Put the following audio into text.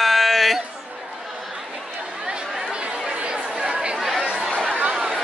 Bye.